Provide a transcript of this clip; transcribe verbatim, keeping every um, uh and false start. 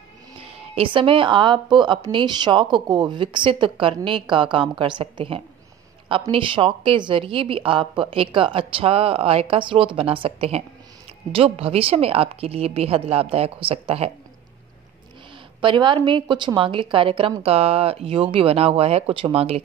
इस समय आप अपने शौक को विकसित करने का काम कर सकते हैं। अपने शौक के ज़रिए भी आप एक अच्छा आय का स्रोत बना सकते हैं, जो भविष्य में आपके लिए बेहद लाभदायक हो सकता है। परिवार में कुछ मांगलिक कार्यक्रम का योग भी बना हुआ है। कुछ मांगलिक।